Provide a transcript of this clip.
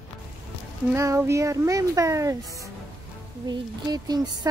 Now we are members. We get inside.